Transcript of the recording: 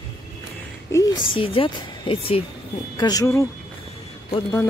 И съедят эти кожуру от банана.